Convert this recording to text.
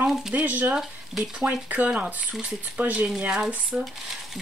Déjà des points de colle en dessous. C'est-tu pas génial, ça?